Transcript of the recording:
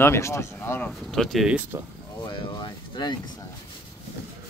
Namještaj. Može, naravno. To ti je isto. Ovo je ovaj trening sada.